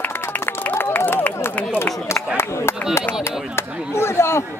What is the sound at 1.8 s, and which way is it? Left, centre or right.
Speech, left.